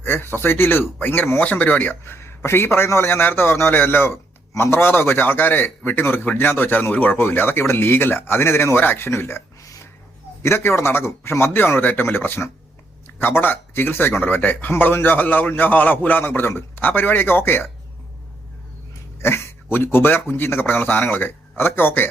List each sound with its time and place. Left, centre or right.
0.0 s speech: left
9.6 s a sound: left
10.4 s a man's voice: left
19.2 s a man's voice: left